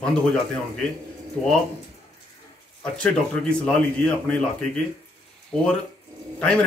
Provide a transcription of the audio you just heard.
बंद हो जाते हैं उनके, तो आप अच्छे डॉक्टर की सलाह लीजिए अपने इलाके के और टाइम।